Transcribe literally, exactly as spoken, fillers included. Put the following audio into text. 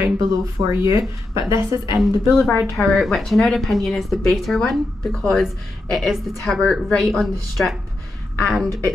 Down below for you, but this is in the Boulevard Tower, which in our opinion is the better one because it is the tower right on the strip and it's